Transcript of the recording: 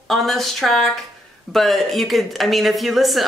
on this track, but you could, I mean, if you listen,